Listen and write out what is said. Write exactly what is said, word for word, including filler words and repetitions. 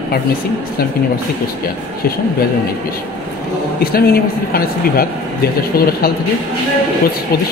Pharmacy, Islamic University, Kushtia, session দু হাজার উনিশ বিশ। Islamic university pharmacy বিভাগ দুই হাজার সতেরো সাল থেকে। প্রতিষ্ঠা।